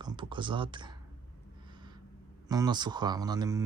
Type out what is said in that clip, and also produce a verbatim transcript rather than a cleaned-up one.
Вам показати. Ну, вона суха, вона не.